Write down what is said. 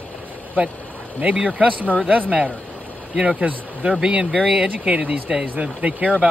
But maybe your customer, it does matter, you know, because they're being very educated these days. They care about